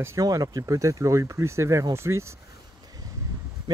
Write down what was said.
Alors qu'il peut être le plus sévère en Suisse.